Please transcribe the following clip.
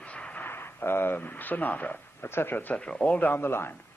Sonata, etc., etc., all down the line.